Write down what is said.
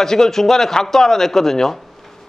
지금 중간에 각도 알아냈거든요.